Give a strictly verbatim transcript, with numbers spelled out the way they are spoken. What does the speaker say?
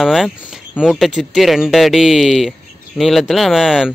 நம்ம மூட்டை சுற்றி ரெண்டு அடி நீளத்தில் நம்ம.